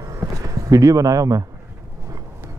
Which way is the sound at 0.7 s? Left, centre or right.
Right.